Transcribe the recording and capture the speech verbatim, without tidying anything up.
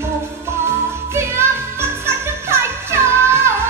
Mong ba phía vẫn xanh nước thánh cha.